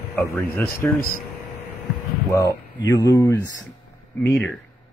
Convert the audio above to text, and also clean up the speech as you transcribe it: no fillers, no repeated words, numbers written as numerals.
of resistors, well, you lose meter.